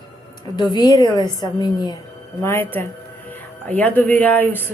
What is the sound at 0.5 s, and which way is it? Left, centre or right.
A woman's voice, centre.